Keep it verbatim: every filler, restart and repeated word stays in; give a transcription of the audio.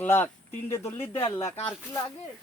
লাখ, তিনটে ধরলি দেড় লাখ, আর কি লাগে?